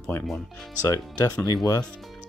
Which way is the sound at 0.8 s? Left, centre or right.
Left.